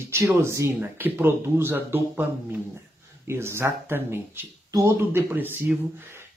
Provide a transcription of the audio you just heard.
Tirosina, que produz a dopamina. Exatamente. Todo depressivo.